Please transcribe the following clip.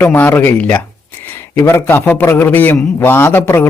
വിട്ടുമാറുകയില്ല. ഇവർ കഫപ്രകൃതിയും വാദപ്രകൃതിയും.